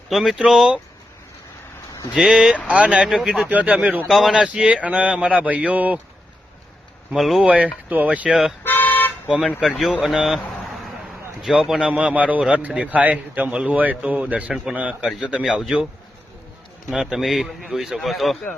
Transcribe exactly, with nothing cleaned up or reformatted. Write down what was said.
તો મિત્રો, જે આ નાઇટો કીધું ત્યાં અમે રોકાવાના છીએ અને અમારા ભાઈઓ મળવું હોય તો અવશ્ય કોમેન્ટ કરજો અને જ્યાં પણ આમાં અમારો રથ દેખાય ત્યાં મળવું હોય તો દર્શન પણ કરજો. તમે આવજો ને તમે જોઈ શકો છો.